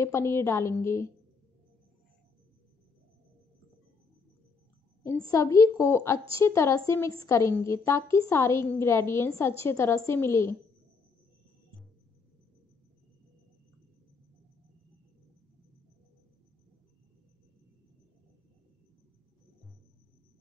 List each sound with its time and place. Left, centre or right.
0.0 s a woman's voice: centre
5.3 s a woman's voice: centre